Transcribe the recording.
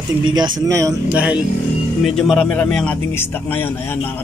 Ating bigasan ngayon dahil medyo marami-rami ang ating stock ngayon. Ayan mga.